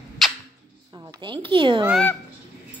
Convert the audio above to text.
Oh, thank you.